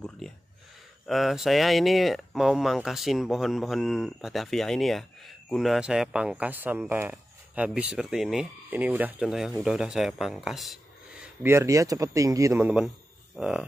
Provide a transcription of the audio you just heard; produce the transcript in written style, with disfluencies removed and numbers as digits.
Dia. Saya ini mau mangkasin pohon-pohon Batavia ini ya. Guna saya pangkas sampai habis seperti ini. Ini udah contohnya, udah saya pangkas biar dia cepet tinggi teman-teman.